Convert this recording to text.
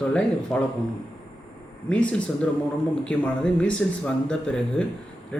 இதை ஃபாலோ பண்ணணும். மீசில்ஸ் வந்து ரொம்ப ரொம்ப முக்கியமானது. மீசில்ஸ் வந்த பிறகு